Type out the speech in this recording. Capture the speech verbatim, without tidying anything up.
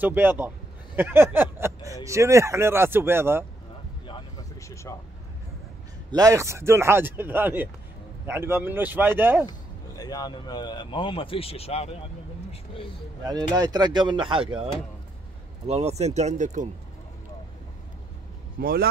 بيضة. شنو يعني راسه بيضة؟ يعني ما فيش شعر. لا يقصدون حاجة ثانية، يعني ما منوش فايدة؟ يعني ما, ما هو ما فيش شعر، يعني ما منوش فايدة، يعني لا يترقى منه حاجة. ها؟ الله المصين انت عندكم مولانا.